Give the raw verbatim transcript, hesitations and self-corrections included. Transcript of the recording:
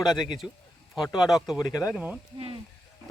আছে কিছু ফটো আর রক্ত পরীক্ষা, তাই তো মামুন? হুম।